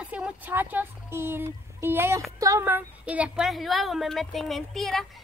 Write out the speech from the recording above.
Así, muchachos, y ellos toman y después luego me meten mentiras.